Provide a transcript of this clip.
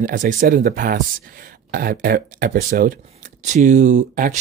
As I said in the past episode, to